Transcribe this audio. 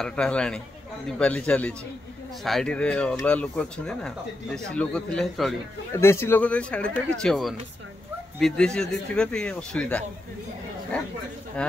12ଟା ହେଲାଣି, ଦିୱାଲି ଚାଲିଛି। ସାଇଡ଼ରେ ଅଲଗା ଲୋକ ଅଛନ୍ତି ନା, ଦେଶୀ ଲୋକ ଥିଲେ ଚଳିବ। ଦେଶୀ ଲୋକ ଯଦି ସାଇଡ଼ରେ ଥିବେ କିଛି ହବନି, ବିଦେଶୀ ଯଦି ଥିବେ ଟିକେ ଅସୁବିଧା।